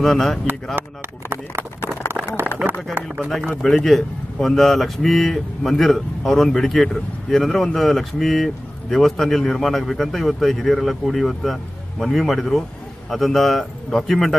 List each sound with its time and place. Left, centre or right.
0.0 s a man's voice: centre
1.3 s speech: right
2.6 s speech: right
3.3 s a man's voice: centre